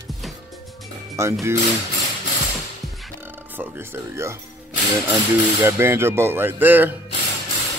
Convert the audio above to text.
Undo, focus, there we go. And then undo that banjo bolt right there.